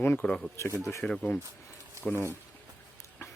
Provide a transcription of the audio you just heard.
করা হচ্ছে, কিন্তু সেরকম কোনো।